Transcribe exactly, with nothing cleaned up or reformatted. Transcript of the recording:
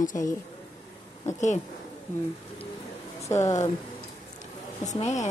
चाहिए। ओके, सो इसमें।